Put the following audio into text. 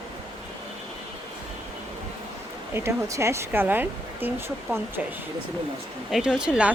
এটা হচ্ছে ash colour, 350। এটা ছিল লাস্ট। এটা হচ্ছে লাস্ট।